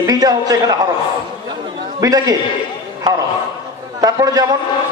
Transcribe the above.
Beta হচ্ছে এখানে হরফ, বিটা কি হরফ। তারপরে যেমন